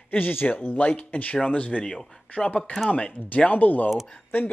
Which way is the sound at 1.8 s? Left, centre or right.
Centre.